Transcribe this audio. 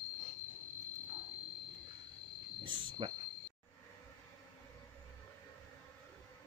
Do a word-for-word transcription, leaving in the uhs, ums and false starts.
Yes, Mbak.